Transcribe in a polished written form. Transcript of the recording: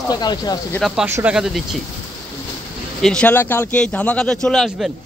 Collection আসছে যেটা 500 টাকাতে দিচ্ছি। ইনশাল্লাহ কালকে এই ধামাকাতে চলে আসবেন।